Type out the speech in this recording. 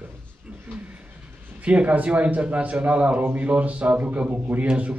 Fie ca Ziua Internațională a Romilor să aducă bucurie în suflet.